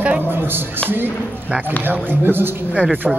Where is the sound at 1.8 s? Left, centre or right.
Right.